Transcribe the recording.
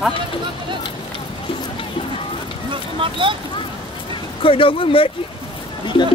Hả? Khởi động mới mệt.